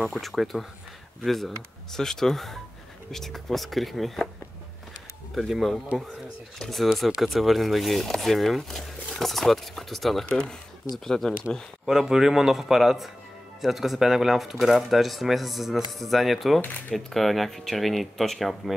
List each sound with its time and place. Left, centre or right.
0.0 s speech: centre
5.3 s speech: centre
10.2 s speech: centre
11.8 s a man's voice: centre